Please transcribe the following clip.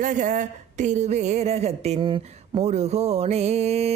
திருவேரகத்தின் முருகோனே.